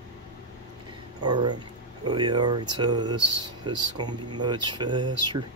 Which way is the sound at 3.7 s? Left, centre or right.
Centre.